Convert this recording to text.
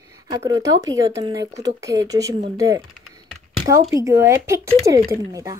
아, 그리고 다우피규어 때문에 구독해주신 분들 다우피규어의 패키지를 드립니다.